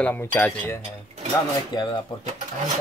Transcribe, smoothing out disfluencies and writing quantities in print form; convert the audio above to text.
La muchacha. Sí, no, no es que, ¿verdad? Porque.